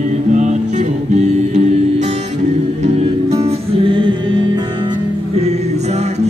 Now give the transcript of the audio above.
Te obedecer. Eis aqui.